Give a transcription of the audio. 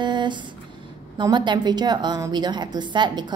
Normal temperature, we don't have to set because